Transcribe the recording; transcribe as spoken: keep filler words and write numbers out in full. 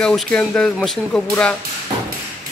उसके अंदर मशीन को पूरा।